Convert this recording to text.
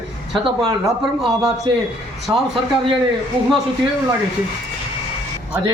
છતાં પણ રાપર આ બાબતે સાવ સરકાર જાણે ઊંઘમાં સૂતી હોય એવું લાગે છે. આજે.